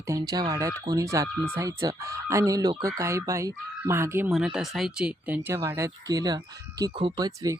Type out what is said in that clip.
त्यांच्या वाड्यात कोणी जात नसायचं आणि लोक काय बाई मागे म्हणत असायचे, त्यांच्या वाड्यात गेलं की खूपच.